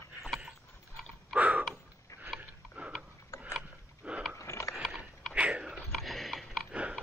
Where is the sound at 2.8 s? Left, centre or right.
Right.